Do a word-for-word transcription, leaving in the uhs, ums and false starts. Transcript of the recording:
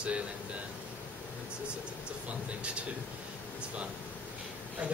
Sailing, then it's, it's, it's a fun thing to do. It's fun.